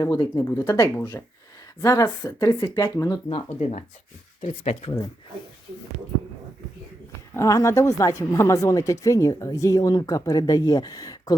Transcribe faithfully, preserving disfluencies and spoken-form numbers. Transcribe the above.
Переводити не буду. Та дай Боже. Зараз тридцять п'ять минут на одинадцять. тридцять п'ять хвилин. А я ще не подумала тоді. А треба узнати, мама дзвонить тьоть Фені, її онука передає.